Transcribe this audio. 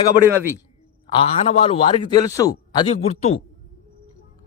అడగబడినది. ఆ ఆనవాలు వారికి తెలుసు, అది గుర్తు.